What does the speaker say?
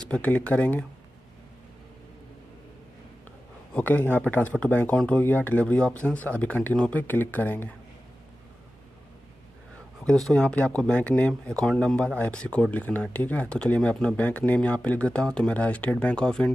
इस पर क्लिक करेंगे। ओके, यहाँ पे transfer to bank account हो गया, डिलीवरी ऑप्शंस, अभी कंटिन्यू पे क्लिक करेंगे। ओके दोस्तों, यहाँ पे आपको bank name, account number, IFSC code लिखना है, ठीक है। तो चलिए मैं अपना बैंक नेम यहाँ पे लिख देता हूँ। तो मेरा state bank of India.